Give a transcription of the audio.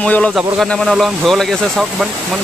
মই অলপ যাবৰ কাৰণে মানে অলপ ভয়ো লাগি আছে। চাওক ইমান।